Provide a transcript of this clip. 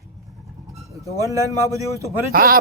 તો ઓનલાઈનમાં આ બધી વસ્તુ ફરજિયાત. હા.